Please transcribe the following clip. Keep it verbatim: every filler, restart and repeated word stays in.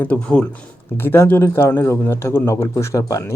কিন্তু ভুল। গীতাঞ্জলির কারণে রবীন্দ্রনাথ ঠাকুর নোবেল পুরস্কার পাননি।